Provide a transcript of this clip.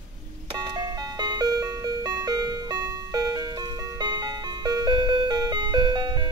(no speech)